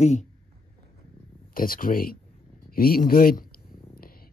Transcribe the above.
That's great. You eating good?